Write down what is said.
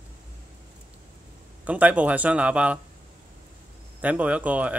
咁底部係雙喇叭啦，頂部有一個。